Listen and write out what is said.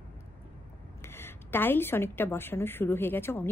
Tiles অনেকটা বসানো শুরু হয়ে গেছে।